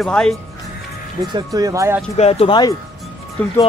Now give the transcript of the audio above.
भाई देख सकते हो ये भाई आ चुका है। तो भाई तुम तो।